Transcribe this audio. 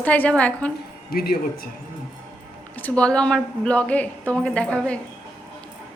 কোথায় যাবো এখন? ভিডিও করছে। কিছু বলো আমার ব্লগে, তোমাকে দেখাবে।